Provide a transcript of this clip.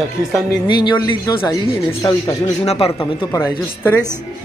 Aquí están mis niños lindos ahí en esta habitación. Es un apartamento para ellos tres.